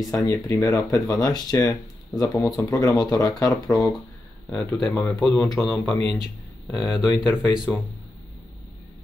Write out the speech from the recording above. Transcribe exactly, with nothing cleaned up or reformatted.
Nissanie Primera P dwanaście za pomocą programatora CarProg. E, tutaj mamy podłączoną pamięć, e, do interfejsu.